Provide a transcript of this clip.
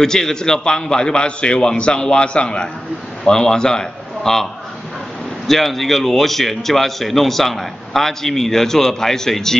就借着这个方法，就把水往上挖上来，往上来啊，这样子一个螺旋就把水弄上来。阿基米德做的排水机。